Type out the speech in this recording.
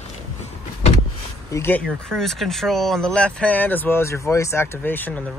You get your cruise control on the left hand as well as your voice activation on the